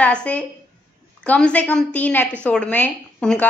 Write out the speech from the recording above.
तरह से कम से कम 3 एपिसोड में उनका।